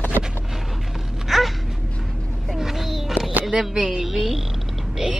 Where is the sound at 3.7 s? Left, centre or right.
Centre.